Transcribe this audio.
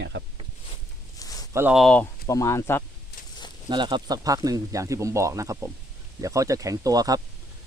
เนี่ยครับ ก็รอประมาณสัก นั่นแหละครับ สักพักหนึ่งอย่างที่ผมบอกนะครับผม เดี๋ยวเขาจะแข็งตัวครับ